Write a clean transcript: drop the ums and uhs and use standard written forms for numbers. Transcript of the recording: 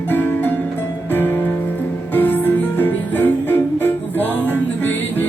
Bizim benim, van benim.